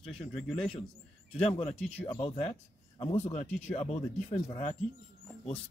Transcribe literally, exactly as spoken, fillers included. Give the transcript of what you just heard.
Regulations. Today I'm going to teach you about that. I'm also going to teach you about the different variety or